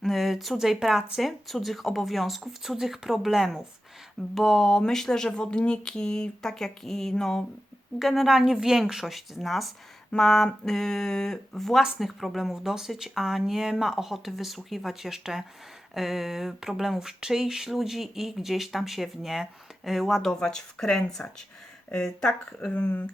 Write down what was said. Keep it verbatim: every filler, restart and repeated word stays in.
cudzej pracy, cudzych obowiązków, cudzych problemów, bo myślę, że wodniki, tak jak i no, generalnie większość z nas, ma y, własnych problemów dosyć, a nie ma ochoty wysłuchiwać jeszcze y, problemów czyichś ludzi i gdzieś tam się w nie y, ładować, wkręcać. Y, tak, y,